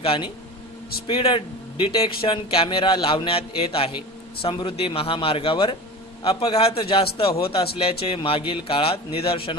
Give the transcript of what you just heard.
ठिकाणी speed detection camera लावण्यात येत आहे. समृद्धी महामार्गावर अपघात जास्त होत असल्याचे मागील काळात निदर्शनास.